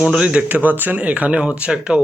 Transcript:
মণ্ডলী দেখতে পাচ্ছেন এখানে হচ্ছে একটা।